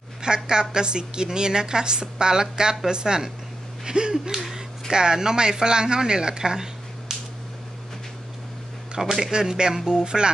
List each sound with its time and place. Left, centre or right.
0.2 s a woman's voice: centre
9.2 s a woman's voice: centre